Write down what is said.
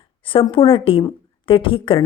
संपूर्ण टीम ते ठीक करण्यात.